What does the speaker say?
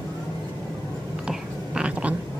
Aduh, parah juga ini.